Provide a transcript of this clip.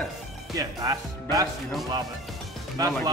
Yeah, bass. Bass, you know? Love it. Bass like.